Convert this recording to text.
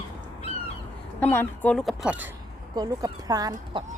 Come on, go look a pot. Go look a plant pot.